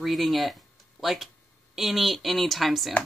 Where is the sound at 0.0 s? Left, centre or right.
Centre.